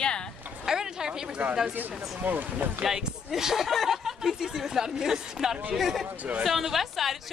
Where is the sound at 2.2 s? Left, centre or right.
Right.